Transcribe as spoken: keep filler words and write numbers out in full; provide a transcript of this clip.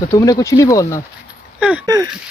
तो तुमने कुछ नहीं बोलना।